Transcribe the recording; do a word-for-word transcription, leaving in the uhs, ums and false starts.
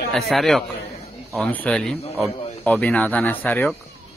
Eser yok. Onu söyleyeyim. O, o binadan eser yok.